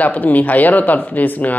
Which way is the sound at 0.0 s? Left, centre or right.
Left.